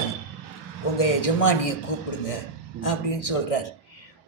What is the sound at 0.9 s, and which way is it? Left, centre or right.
A man's voice, left.